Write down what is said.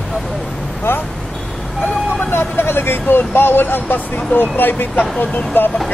Ha? Alam naman natin nakalagay doon, bawal ang bus dito, private lang to, doon dapat.